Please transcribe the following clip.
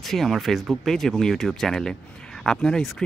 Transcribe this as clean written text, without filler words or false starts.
আমার Facebook page এবং YouTube চ্যানেলে। আপনারা স্ক্রিন।